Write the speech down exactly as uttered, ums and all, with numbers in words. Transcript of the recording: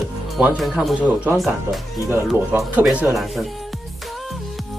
完全看不出有妆感的一个裸妆，特别适合男生。